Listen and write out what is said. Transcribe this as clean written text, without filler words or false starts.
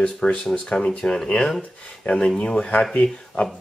This person is coming to an end, and a new happy,